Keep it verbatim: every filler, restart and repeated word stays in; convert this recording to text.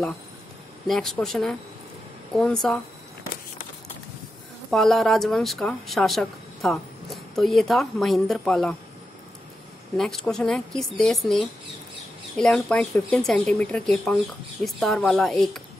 Next question है, कौन सा पाला राजवंश का शासक था? तो ये था महेंद्र पाला। नेक्स्ट क्वेश्चन है, किस देश ने ग्यारह पॉइंट पंद्रह सेंटीमीटर के पंख विस्तार वाला एक।